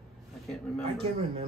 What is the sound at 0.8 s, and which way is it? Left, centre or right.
Speech, right.